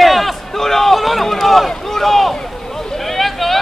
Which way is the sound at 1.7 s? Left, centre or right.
Centre.